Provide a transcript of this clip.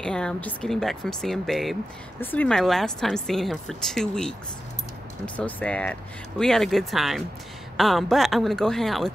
Am just getting back from seeing Babe. This will be my last time seeing him for 2 weeks. I'm so sad. But we had a good time. But I'm going to go hang out with